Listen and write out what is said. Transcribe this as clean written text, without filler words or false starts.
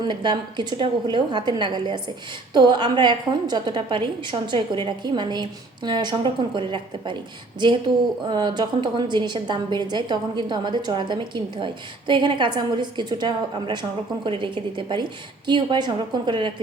পণ্যের দাম কিছুটা হলেও হাতের নাগালে আছে। তো আমরা এখন যতটা পারি সঞ্চয় করে রাখি, মানে সংরক্ষণ করে রাখতে পারি। যেহেতু যখন তখন জিনিসের দাম বেড়ে যায়, তখন কিন্তু আমাদের চড়া দামে কিনতে হয়। তো এখানে কাঁচামরিচ কিছুটা আমরা সংরক্ষণ করে রেখে দিতে পারি। কী উপায় সংরক্ষণ করে রাখলে?